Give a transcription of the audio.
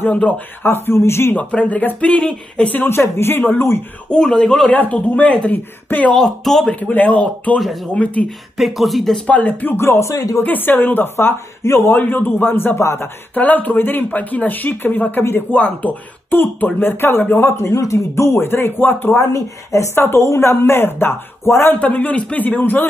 Io andrò a Fiumicino a prendere Gasperini e se non c'è vicino a lui uno dei colori alto 2 metri per 8, perché quello è 8, cioè se lo metti per così de spalle è più grosso, io dico che sei venuto a fa? Io voglio Duvan Zapata. Tra l'altro vedere in panchina Schick mi fa capire quanto tutto il mercato che abbiamo fatto negli ultimi 2, 3, 4 anni è stato una merda. 40 milioni spesi per un giocatore.